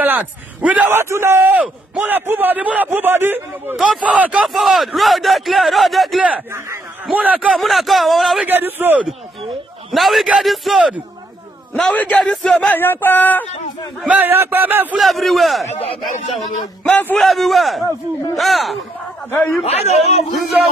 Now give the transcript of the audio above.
Gallant. We don't want to know. Muna pull body, Muna pull body. Come forward, come forward. Road dey clear, road dey clear. Muna come, Muna come. Now we get this road. Now we get this road. Now we get this road. Man yakpa. Man yakpa, man full everywhere. Man full everywhere. Ah.